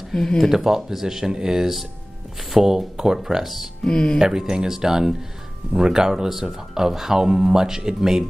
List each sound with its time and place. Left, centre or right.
0.1 s speech: centre
0.4 s speech: centre
3.8 s speech: centre
4.2 s speech: centre